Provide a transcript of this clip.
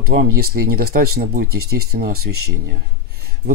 Вам, если недостаточно будет естественного освещения. Вы